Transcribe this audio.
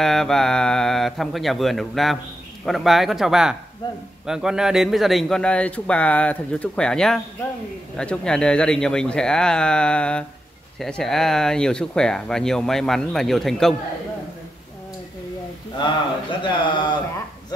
Và thăm các nhà vườn ở Lục Nam. Con bà ơi, con chào bà. Vâng. Vâng, con đến với gia đình con chúc bà thật nhiều sức khỏe nhé. Vâng. Chúc gia đình nhà mình sẽ nhiều sức khỏe và nhiều may mắn và nhiều thành công. Rất.